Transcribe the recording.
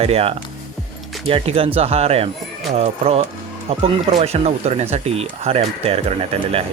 पायऱ्या या ठिकाणचा हा रॅम्प अपंग प्रवाशांना उतरण्यासाठी हा रॅम्प तयार करण्यात आलेला आहे.